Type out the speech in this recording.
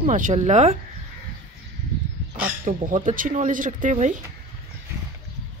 माशाल्लाह, आप तो बहुत अच्छी नॉलेज रखते हो भाई।